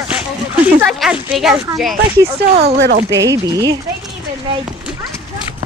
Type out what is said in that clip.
He's like as big as Jay. But he's still a little baby. Maybe even maybe.